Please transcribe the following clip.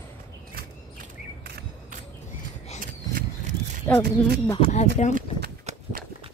बाहर।